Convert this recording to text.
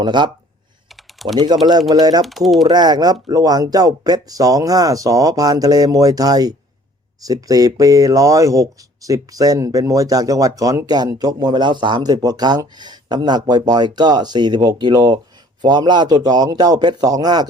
นะครับ วันนี้ก็มาเริ่มกันเลยนะครับ คู่แรกนะครับ ระหว่างเจ้าเพชร25สอพานทะเลมวยไทย 14 ปี 160 เซนเป็นมวยจากจังหวัดขอนแก่นชกมวยมาแล้ว 30 กว่าครั้ง น้ำหนักปล่อยๆ ก็ 46 กิโล ฟอร์มล่าสุดของเจ้าเพชร25